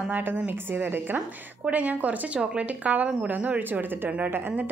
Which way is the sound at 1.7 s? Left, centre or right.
Right.